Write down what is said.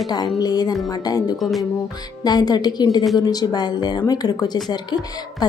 Time లేదనమాట. ఎందుకో మేము 9:30కి ఇంటి దగ్గర నుంచి బయలుదేరాము. ఇక్కడికి వచ్చేసరికి